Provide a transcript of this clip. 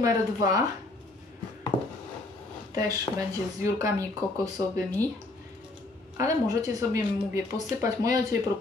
Numer 2 też będzie z wiórkami kokosowymi, ale możecie sobie, mówię, posypać. Moja dzisiaj